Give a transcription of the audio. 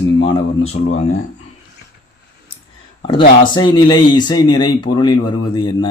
மாணவர்னு சொல்லுவாங்க. அடுத்து அசைநிலை இசை நிறை பொருளில் வருவது என்ன?